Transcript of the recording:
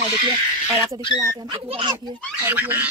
देखिए और आप सब देखिए यहाँ पे हम देखिए और देखिए।